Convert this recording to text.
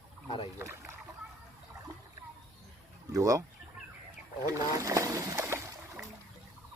আর আইব। যোগাও। ও না।